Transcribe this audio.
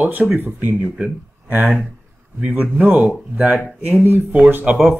Also be 15 Newton, and we would know that any force above